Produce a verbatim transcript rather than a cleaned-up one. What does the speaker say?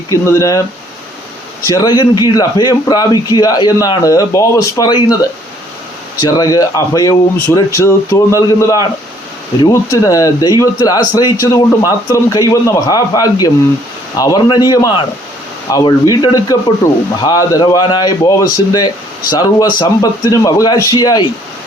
ക്കുന്നതിന് ചിറകിൻ കീഴിൽ അഭയം പ്രാപിക്കുക എന്നാണ് ബോവസ് പറയുന്നത്. ചിറക് അഭയവും സുരക്ഷിതത്വവും നൽകുന്നതാണ്. രൂത്തിന് ദൈവത്തിൽ ആശ്രയിച്ചതുകൊണ്ട് മാത്രം കൈവന്ന മഹാഭാഗ്യം അവർണ്ണനീയമാണ്. അവൾ വീണ്ടെടുക്കപ്പെട്ടു. മഹാധനവാനായ ബോവസിന്റെ സർവസമ്പത്തിനും അവകാശിയായി.